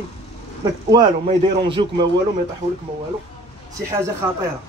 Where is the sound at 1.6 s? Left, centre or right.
Centre.